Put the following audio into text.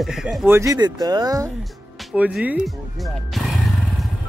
पोजी देत पोजी.